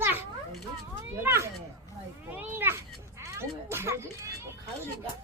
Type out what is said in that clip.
여기 여름에 하나 있고 봄에 뭐지? 또 가을인가?